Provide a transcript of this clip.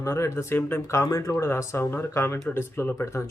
ఉన్నారు. At the same time కామెంట్లు కూడా రాస్తూ ఉన్నారు. కామెంట్లు డిస్ప్లేలో పెడతాను.